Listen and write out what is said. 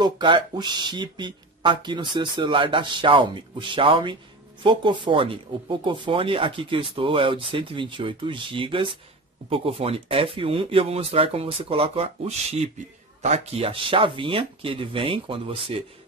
Colocar o chip aqui no seu celular da Xiaomi, o Xiaomi Pocophone. O Pocophone aqui que eu estou é o de 128 GB, o Pocophone F1, e eu vou mostrar como você coloca o chip. Tá aqui a chavinha que ele vem quando você